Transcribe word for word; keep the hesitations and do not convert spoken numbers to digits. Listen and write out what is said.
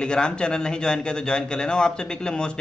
Telegram channel नहीं join किया तो ज्वाइन कर लेना, वो आप सभी के लिए मोस्ट।